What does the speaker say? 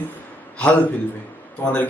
হাল ফেলবে। তোমাদের।